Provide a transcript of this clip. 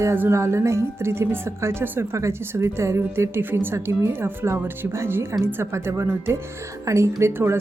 अजून आलं नाही. तर इथे मी सकाळच्या स्वयंपाकाची सगळी तयारी होते. टिफिनसाठी मी फ्लावरची भाजी आणि चपात्या बनवते आणि इकडे थोडा.